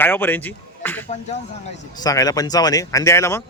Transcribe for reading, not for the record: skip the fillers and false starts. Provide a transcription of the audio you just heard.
काय ऑफर यांची? त्यांचे 55 सांगायचे. सांगायला 55 आहे आणि द्यायला मग?